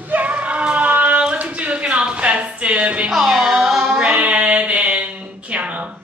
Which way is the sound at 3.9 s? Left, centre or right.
Centre.